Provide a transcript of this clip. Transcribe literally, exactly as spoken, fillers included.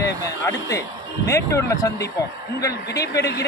அடுத்து மேட்டூர்ல சந்திப்போம். உங்கள் விடைபெறுகிற.